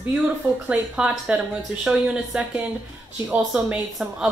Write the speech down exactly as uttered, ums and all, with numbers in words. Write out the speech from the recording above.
Beautiful clay pot that I'm going to show you in a second. She also made some other